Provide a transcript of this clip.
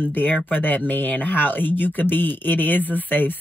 There for that man, how you could be. It is a safe